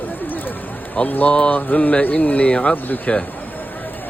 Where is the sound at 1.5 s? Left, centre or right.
Left.